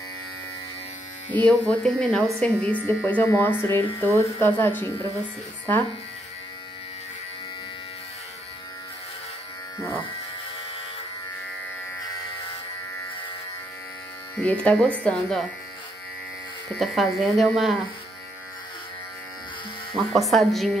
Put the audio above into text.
E eu vou terminar o serviço, depois eu mostro ele todo tosadinho pra vocês, tá? Ó. E ele tá gostando, ó. O que tá fazendo é uma coçadinha.